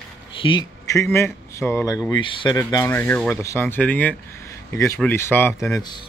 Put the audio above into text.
Heat treatment. So like we set it down right here where the sun's hitting it, it gets really soft and it's